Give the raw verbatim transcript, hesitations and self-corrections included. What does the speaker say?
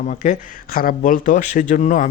আমাকে খারাপ বলতো, সেজন্য।